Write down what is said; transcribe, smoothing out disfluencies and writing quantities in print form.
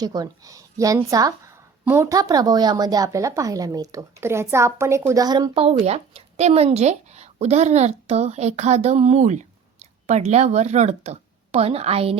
दृष्टिकोन यांचा मोठा प्रभाव यामध्ये आपल्याला पाहायला मिळतो. तर याचं आपण एक उदाहरण पाहूया. ते म्हणजे उदाहरणार्थ एखादं मूल पडल्यावर रडतं, पण आईने.